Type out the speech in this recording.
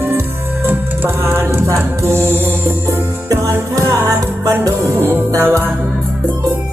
บ้านสันกุง ดอนคาดบ้านดงตะวัน